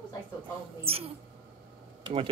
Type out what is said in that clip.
Like those old ladies. You went to